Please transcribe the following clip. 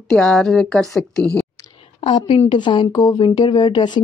तैयार कर सकती हैं। आप इन डिज़ाइन को winter wear dressing.